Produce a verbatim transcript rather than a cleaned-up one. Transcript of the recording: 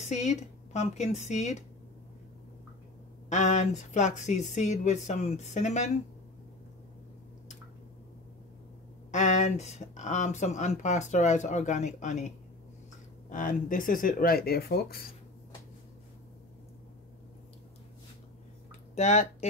Seed, pumpkin seed, and flaxseed seed with some cinnamon and um, some unpasteurized organic honey. And this is it right there, folks. That